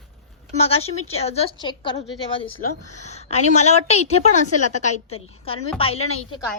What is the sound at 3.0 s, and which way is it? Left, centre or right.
A woman's voice, left.